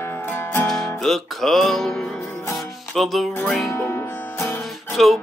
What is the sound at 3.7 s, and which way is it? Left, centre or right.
Music, left.